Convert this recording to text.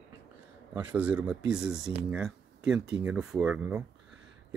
Vamos fazer uma pizzazinha quentinha no forno.